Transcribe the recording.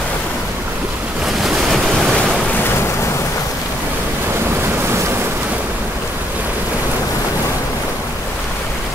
(no speech)